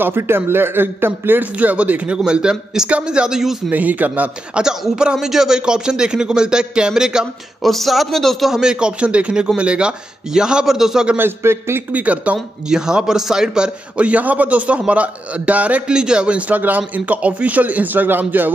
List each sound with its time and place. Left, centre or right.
0.0 s a man's voice: right
1.4 s speech: right
2.1 s speech: centre
3.7 s a man's voice: right
5.1 s speech: centre
7.6 s a man's voice: centre
8.5 s speech: centre
11.1 s a man's voice: right
11.9 s a man's voice: right
12.6 s speech: centre
13.9 s a man's voice: right
15.9 s speech: centre; by 18.5 s right